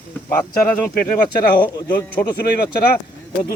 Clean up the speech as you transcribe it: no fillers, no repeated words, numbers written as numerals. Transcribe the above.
বাচ্চারা যখন পেটের বাচ্চারা যখন ছোটো ছিল এই বাচ্চারা তখন।